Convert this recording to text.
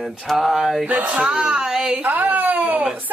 And tie. The tie. Oh.